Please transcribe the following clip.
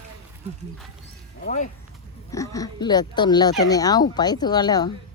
เลือกต้นแล้วทีนี้เอาไปทั่วแล้ว